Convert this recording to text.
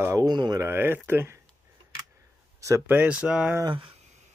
Cada uno, mira este. Se pesa.